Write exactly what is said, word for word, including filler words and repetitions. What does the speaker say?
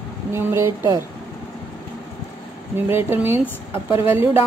Numerator. Numerator means upper value down.